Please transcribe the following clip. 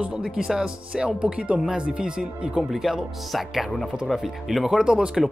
Donde quizás sea un poquito más difícil y complicado sacar una fotografía. Y lo mejor de todo es que lo